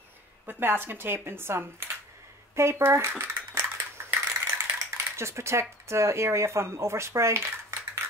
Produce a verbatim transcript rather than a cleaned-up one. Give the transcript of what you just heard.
With masking tape and some paper. Just protect the area from overspray.